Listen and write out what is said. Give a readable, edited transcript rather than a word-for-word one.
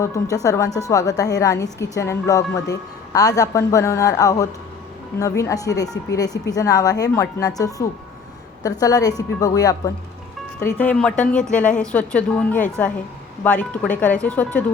तुमच्या सर्वांचं स्वागत आहे राणीज किचन अँड ब्लॉगमध्ये. आज आपण बनवणार आहोत नवीन अशी रेसिपी. रेसिपीचं नाव आहे मटणाचं सूप. तर चला रेसिपी बघूया आपण. तर इथे हे मटण घेतलेलं आहे, स्वच्छ धुवून घ्यायचं आहे, बारीक तुकडे करायचे, स्वच्छ धुवून.